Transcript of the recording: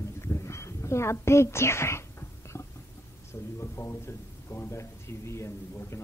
Experience for you. Yeah, a big difference. So you look forward to going back to TV and working